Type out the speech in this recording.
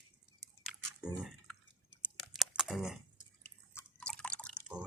นั่นไง นั่นไง